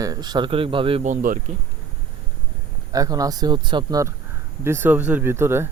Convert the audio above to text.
সরকারিভাবেই বন্ধ আর কি। এখন আসি হচ্ছে আপনার ডিসি অফিসের ভিতরে।